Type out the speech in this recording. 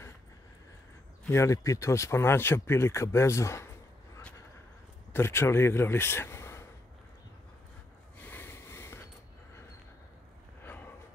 Jeli pitu od spanaća, pili kabezu, trčali, igrali se.